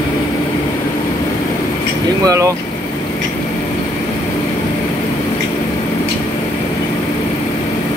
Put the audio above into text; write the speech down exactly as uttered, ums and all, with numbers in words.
Dưới mưa luôn.